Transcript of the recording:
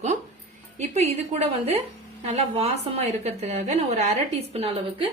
இப்போ இது கூட வந்து நல்லா வாசமா இருக்கிறதுக்காக நான் ஒரு அரை டீஸ்பூன் அளவுக்கு.